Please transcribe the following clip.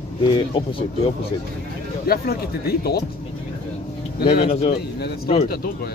Det är opposite, det är opposite. Jag flög inte ditåt. Nej, men alltså, Nej, när den startar då går jag.